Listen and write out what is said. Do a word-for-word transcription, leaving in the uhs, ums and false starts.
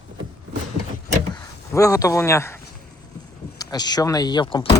Виготовлення, що в неї є в комплекті.